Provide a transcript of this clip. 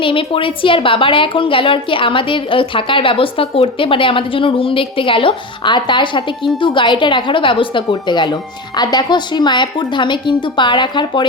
নেমে পড়েছি, আর বাবারা এখন গেল আর কি আমাদের থাকার ব্যবস্থা করতে, মানে আমাদের জন্য রুম দেখতে গেল, আর তার সাথে কিন্তু গাড়িটা রাখারও ব্যবস্থা করতে গেল। আর দেখো শ্রী মায়াপুর ধামে কিন্তু পা রাখার পরে।